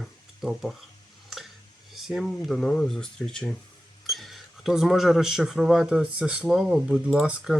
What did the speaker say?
В топах. Всім до нових зустрічей. Хто зможе розшифрувати це слово, будь ласка.